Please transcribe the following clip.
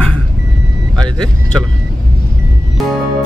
বাড়িতে, চলো।